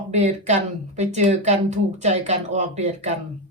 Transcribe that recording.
เดทกัน ไปเจอกันถูกใจกันออกเดทกัน